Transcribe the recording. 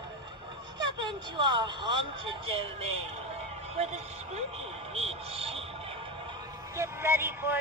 Step into our haunted domain, where the spooky meets chic. Get ready for